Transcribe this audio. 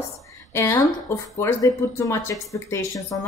And of course, they put too much expectations on